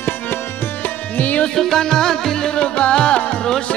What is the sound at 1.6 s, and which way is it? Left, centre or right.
Music, centre.